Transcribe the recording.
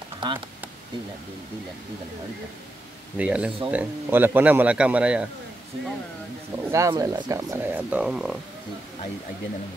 Ajá. Dígale ahorita. Dígale usted. O le ponemos la cámara ya. Sí. Pongámosle la cámara ya, todos modos. Sí, ahí vienen los